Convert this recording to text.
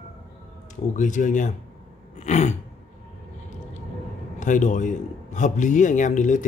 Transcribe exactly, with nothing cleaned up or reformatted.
Ok chưa anh em? Thay đổi hợp lý anh em đi lấy tiền.